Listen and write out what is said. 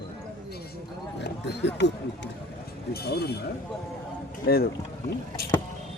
లేదు.